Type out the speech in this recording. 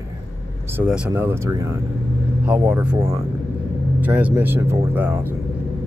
So that's another 300. Hot water 400. Transmission 4,000.